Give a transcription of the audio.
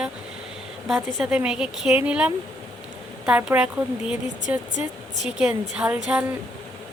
ভাতের সাথে মেখে খেয়ে নিলাম। তারপর এখন দিয়ে দিচ্ছে হচ্ছে চিকেন, ঝাল ঝাল।